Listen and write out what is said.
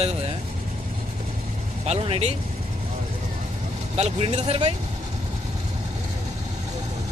হ্যাঁ? ভালো না এটি? ভালো ঘুরে নিতে স্যার ভাই।